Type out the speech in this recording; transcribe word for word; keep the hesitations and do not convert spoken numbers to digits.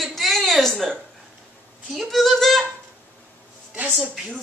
Ten years now. Can you believe that? That's a beautiful.